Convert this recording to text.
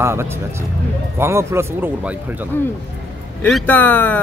아, 맞지. 광어 플러스 우럭으로 많이 팔잖아. 일단.